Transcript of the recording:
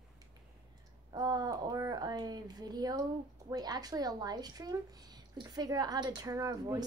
Or a video, wait, actually a live stream. We could figure out how to turn our voice.